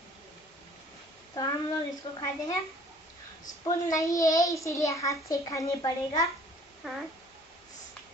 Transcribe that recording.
तो हम लोग इसको खाते हैं। स्पून नहीं है, इसीलिए हाथ से खाने पड़ेगा। हाँ।